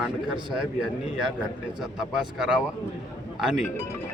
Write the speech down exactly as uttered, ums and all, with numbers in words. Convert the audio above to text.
मांडकर साहेब यांनी या घटनेचा तपास करावा आणि.